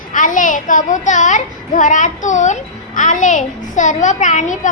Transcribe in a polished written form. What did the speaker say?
आले. कबूतर घरातून आले. सर्व प्राणी.